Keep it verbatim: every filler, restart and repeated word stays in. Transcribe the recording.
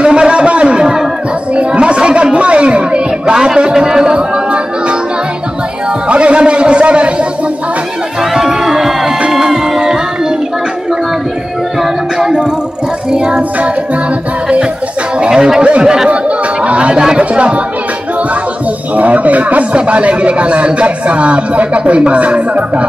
Lumalaban. Mas igagmay. Bato. Okay, number eighty-seven. Okay. Ah, dapat sila. Okay, kabkab anay ginikanan, kabkab, kay kapoy man, kabkab.